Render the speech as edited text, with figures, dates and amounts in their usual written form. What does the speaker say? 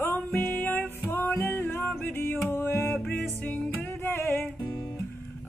Oh me, I fall in love with you every single day.